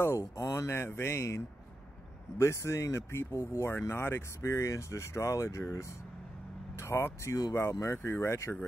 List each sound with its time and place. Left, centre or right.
0.4 s a sound: left
0.7 s speech: left
3.8 s speech: left
6.8 s speech: left